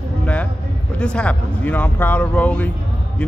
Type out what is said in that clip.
From that, but this happens. You know, I'm proud of Rolly.